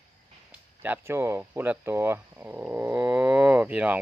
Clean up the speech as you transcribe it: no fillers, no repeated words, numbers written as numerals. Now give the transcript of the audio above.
จับโชว์ผู้ละตัวโอ้พี่น้อง